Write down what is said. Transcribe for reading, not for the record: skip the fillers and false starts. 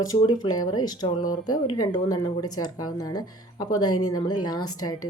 കുറച്ചുകൂടി ഫ്ലേവർ ഇഷ്ടമുള്ളവർക്ക് ഒരു 2-3 എണ്ണം കൂടി ചേർക്കാവുന്നതാണ്. അപ്പോൾ അതാ ഇനി നമ്മൾ ലാസ്റ്റായിട്ട്.